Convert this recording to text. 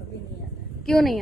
क्यों नहीं?